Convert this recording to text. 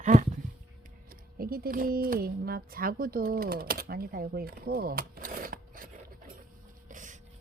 애기들이 막 자구도 많이 달고 있고.